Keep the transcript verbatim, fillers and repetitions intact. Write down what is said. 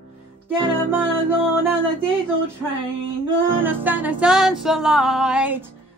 Get a miles on the diesel train, gonna stand the light.